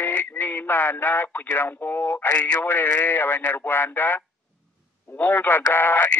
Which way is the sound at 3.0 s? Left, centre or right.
Left.